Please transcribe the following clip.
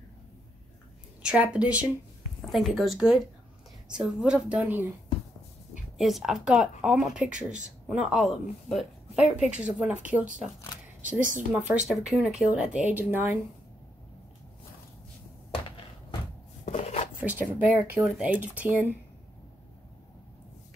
Trap edition. I think it goes good. So what I've done here is I've got all my pictures. Well, not all of them, but my favorite pictures of when I've killed stuff. So this is my first ever coon I killed at the age of 9. First ever bear I killed at the age of 10.